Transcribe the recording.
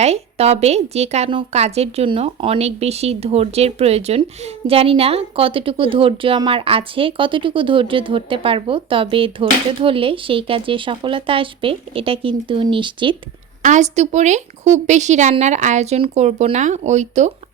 তবে যে কোনো কাজের জন্য অনেক বেশি ধৈর্যের প্রয়োজন। জানি না কতটুকু ধৈর্য আমার আছে, কতটুকু ধৈর্য ধরতে পারবো, তবে ধৈর্য ধরলে সেই কাজে সফলতা আসবে, এটা কিন্তু নিশ্চিত। আজ দুপুরে খুব বেশি রান্নার আয়োজন করব না, ওই তো।